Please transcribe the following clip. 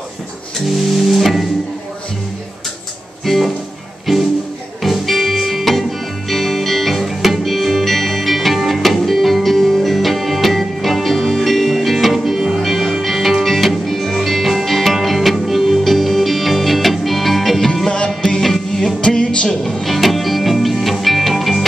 You might be a preacher.